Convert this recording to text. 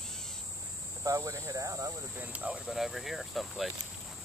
If I would have hit out, I would have been over here someplace.